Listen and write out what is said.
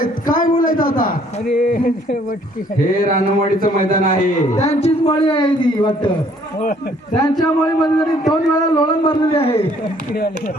काय बोलायचं आता? अरे वटकी. हे रानमवाडीचं मैदान आहे. त्यांचीच माळी आहे ती वाटतं. त्यांच्या माळीमध्ये त्यांनी दोन वेळा लोळण मारलेली आहे.